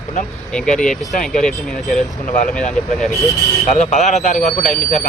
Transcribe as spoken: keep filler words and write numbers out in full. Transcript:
Enquiry చేపిస్తాం, enquiry చేసి మేము చర్యలు తీసుకున్న వాళ్ళ మీద అని చెప్పడం జరిగింది. తర్వాత పదహారో తారీఖు వరకు టైం ఇచ్చారు.